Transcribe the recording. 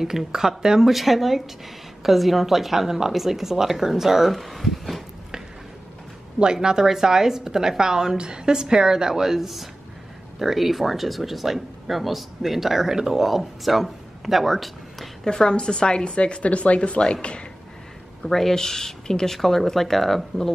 You can cut them, which I liked, because you don't have to like have them obviously, because a lot of curtains are like not the right size. But then I found this pair that was, they're 84 inches, which is like almost the entire height of the wall. So that worked. They're from Society6. They're just like this like grayish pinkish color with like a little